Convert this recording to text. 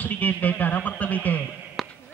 दूसरी गेंद लेकर अमृत विकेट।